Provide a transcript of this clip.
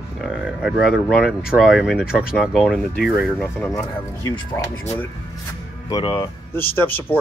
I'd rather run it and try. I mean, the truck's not going in the derate or nothing. I'm not having huge problems with it. But this step support